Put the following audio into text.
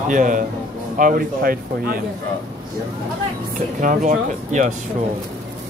Yeah, I already paid for him. Can I have like a, yeah, sure.